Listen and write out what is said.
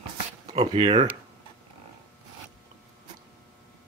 Up here.